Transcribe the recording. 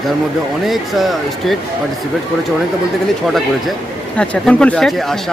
যার মধ্যে অনেক স্টেট পার্টিসিপেট করেছে, অনেকটা বলতে গেলে ছটা করেছে। আচ্ছা, কোন কোন স্টেট? আছে আসাম।